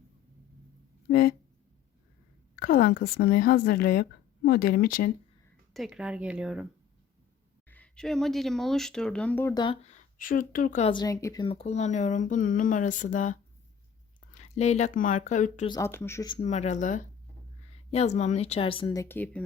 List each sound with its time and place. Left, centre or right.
2.6 s a woman's voice: left
5.7 s speech: centre
7.7 s speech: centre; by 13.3 s left
14.3 s speech: left
15.7 s speech: centre